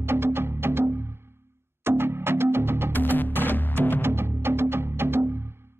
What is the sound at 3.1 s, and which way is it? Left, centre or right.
Music, left.